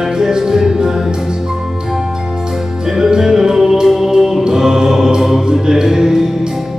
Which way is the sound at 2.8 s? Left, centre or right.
Centre.